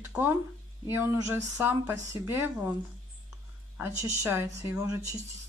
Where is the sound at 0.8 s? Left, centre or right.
Centre.